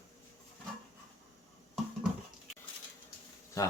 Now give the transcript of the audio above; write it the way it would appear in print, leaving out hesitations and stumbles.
자,